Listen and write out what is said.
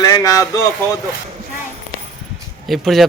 వద్దు, పోవద్దు. ఇప్పుడు.